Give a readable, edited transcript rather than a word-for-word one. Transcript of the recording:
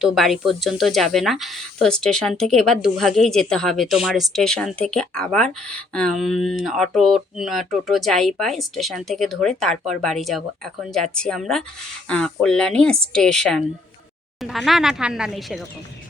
তো বাড়ি পর্যন্ত যাবে না। তো স্টেশন থেকে এবার দুভাগেই যেতে হবে। তোমার স্টেশন থেকে আবার অটো টোটো যাই পাই স্টেশন থেকে ধরে তারপর বাড়ি যাব। এখন যাচ্ছি আমরা কল্যাণী স্টেশন। না না, ঠান্ডা নেই সেরকম।